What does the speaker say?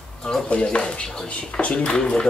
O, pojawiają się holsiki, czyli był.